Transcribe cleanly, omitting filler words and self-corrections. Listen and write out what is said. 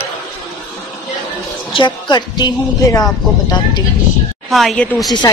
Check करती हूँ, फिर आपको बताती हूँ। हाँ, ये दूसरी साइड।